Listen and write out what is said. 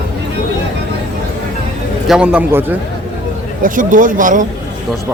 কেমন দাম করছে? 110, 12। 10।